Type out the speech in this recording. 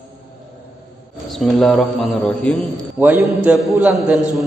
Bismillahirrahmanirrahim. Wa yundabu lan den.